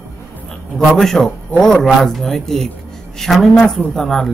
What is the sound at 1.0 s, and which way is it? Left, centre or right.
Speech, centre.